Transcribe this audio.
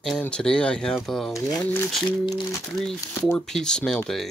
And today I have a 1, 2, 3, 4 piece mail day.